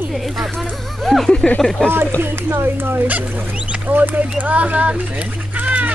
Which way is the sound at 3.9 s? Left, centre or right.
Right.